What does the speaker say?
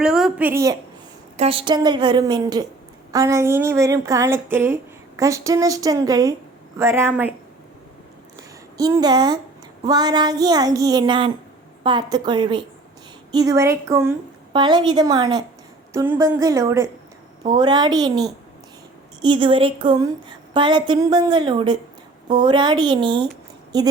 எவ்வளவோ பெரிய கஷ்டங்கள் வரும் என்று. ஆனால் இனி வரும் காலத்தில் கஷ்ட நஷ்டங்கள் வராமல் இந்த வாராகி ஆகிய நான் பார்த்து கொள்வேன். இதுவரைக்கும் பலவிதமான துன்பங்களோடு போராடிய நீ, இதுவரைக்கும் பல துன்பங்களோடு போராடிய நீ.